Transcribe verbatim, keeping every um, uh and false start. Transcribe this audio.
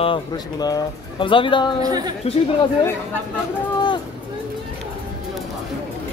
그러시구나. 감사합니다. 조심히 들어가세요. 네, 감사합니다.